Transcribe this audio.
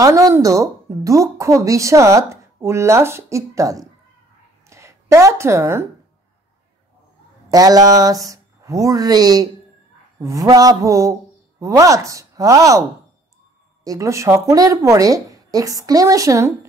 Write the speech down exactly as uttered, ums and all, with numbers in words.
আনন্দ, দুঃখ, বিষাদ, উল্লাস ইত্যাদি। Pattern: alas, hurray, bravo, what, how, এগুলো সকলের পরে এক্সক্লেমেশন।